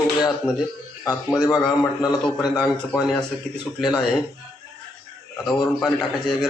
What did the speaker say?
बघूया आतमध्ये. आतमध्ये बघा, मटणाला तोपर्यंत अंगचं पाणी असं किती सुटलेलं आहे. आता वरून पाणी टाकायची.